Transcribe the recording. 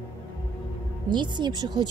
Nic nie przychodzi.